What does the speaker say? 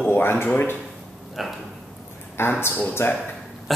Or Android? Apple. Ant or Deck?